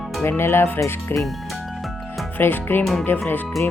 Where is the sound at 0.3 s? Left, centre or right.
Left.